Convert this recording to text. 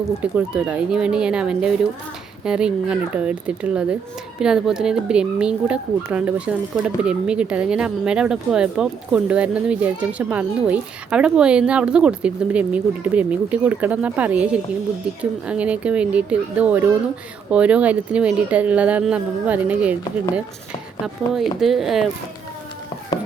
കൂട്ടി കൊടുത്തല്ലോ. അതിന് വേണ്ടി ഞാൻ അവന്റെ ഒരു റിങ്ങാണ് കേട്ടോ എടുത്തിട്ടുള്ളത്. പിന്നെ അതുപോലെ തന്നെ ഇത് ബ്രഹ്മിയും കൂടെ കൂട്ടാറുണ്ട്. പക്ഷേ നമുക്കിവിടെ ബ്രഹ്മി കിട്ടാതെ ഞാൻ അമ്മയുടെ അവിടെ പോയപ്പോൾ കൊണ്ടുവരണമെന്ന് വിചാരിച്ചു, പക്ഷെ മറന്നുപോയി. അവിടെ പോയെന്ന് അവിടുന്ന് കൊടുത്തിരുന്നു ബ്രഹ്മി കൂട്ടിയിട്ട്. ബ്രഹ്മി കൂട്ടി കൊടുക്കണം എന്നാണ് പറയുക ശരിക്കും, ബുദ്ധിക്കും അങ്ങനെയൊക്കെ വേണ്ടിയിട്ട്. ഇത് ഓരോന്നും ഓരോ കാര്യത്തിന് വേണ്ടിയിട്ടുള്ളതാണെന്ന് അമ്മമ്മ പറയുന്നത് കേട്ടിട്ടുണ്ട്. അപ്പോൾ ഇത്.